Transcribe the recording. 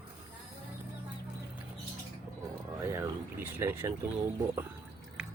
Oh, ayan, bilis lang siyang tumubo.